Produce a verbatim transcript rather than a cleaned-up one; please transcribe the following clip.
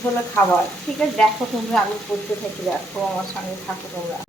হলো খাবার। ঠিক আছে, দেখো তোমরা, আমি করতে থাকি, দেখো আমার সঙ্গে থাকো তোমরা।